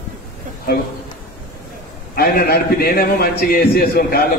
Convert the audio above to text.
ఆయన నడిపి నేనేమో మంచిగా ఏసీ వేసుకొని కార్లో.